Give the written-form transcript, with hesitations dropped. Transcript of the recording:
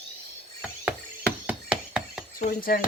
చూపించండి.